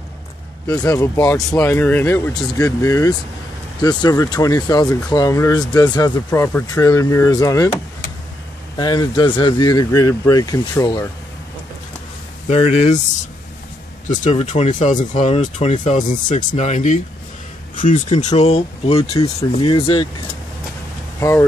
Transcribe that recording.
Does have a box liner in it, which is good news. Just over 20,000 kilometers, does have the proper trailer mirrors on it, and it does have the integrated brake controller. There it is, just over 20,000 kilometers, 20,690. Cruise control, Bluetooth for music, power.